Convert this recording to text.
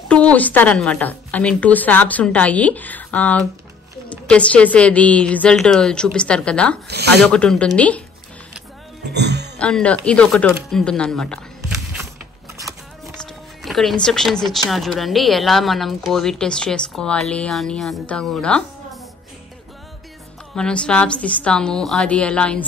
2 ఇస్తారనమాట. I mean 2 swabs ఉంటాయి. Test చేసేది రిజల్ట్ చూపిస్తారు కదా, అదొకటి ఉంటుంది అండ్ ఇది ఒకటి ఉంటుంది అనమాట. ఇక్కడ ఇన్స్ట్రక్షన్స్ ఇచ్చినారు చూడండి, ఎలా మనం కోవిడ్ టెస్ట్ చేసుకోవాలి అని అంతా కూడా. మనం స్వాబ్స్ తీస్తాము, అది ఎలా.